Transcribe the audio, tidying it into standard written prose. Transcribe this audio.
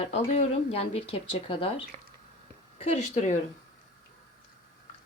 Alıyorum. Yani bir kepçe kadar. Karıştırıyorum.